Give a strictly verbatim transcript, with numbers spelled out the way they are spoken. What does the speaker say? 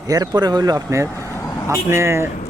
এরপরে হইল আপনার আপনি।